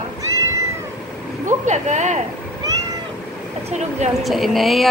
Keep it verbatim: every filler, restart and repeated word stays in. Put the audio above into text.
भूख लगा है? अच्छा रुक जाओ। अच्छा नहीं।